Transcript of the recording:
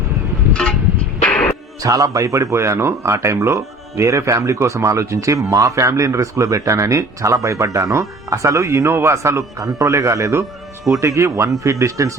చాలా భయపడిపోయాను ఆ టైంలో. వేరే ఫ్యామిలీ కోసం ఆలోచించి మా ఫ్యామిలీని రిస్క్ లో పెట్టానని చాలా భయపడ్డాను. అసలు ఇనోవా అసలు కంట్రోలే కాలేదు. స్కూటీకి 1 ఫీట్ డిస్టెన్స్.